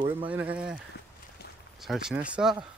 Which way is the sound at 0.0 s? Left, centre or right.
Centre.